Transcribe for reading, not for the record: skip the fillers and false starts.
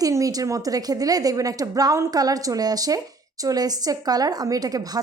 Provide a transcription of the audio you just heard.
3 মিনিটের মতো রেখে দিলে দেখবেন একটা ব্রাউন কালার চলে এসছে কালার। আমি এটাকে।